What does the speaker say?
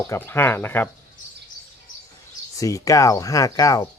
กับ 5 นะครับ 49 59